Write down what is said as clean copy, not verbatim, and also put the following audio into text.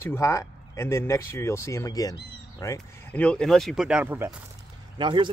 Too hot, and then next year you'll see them again, right? And unless you put down a preventer. Now here's